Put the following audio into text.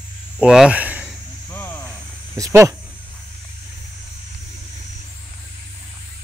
와. Nice par.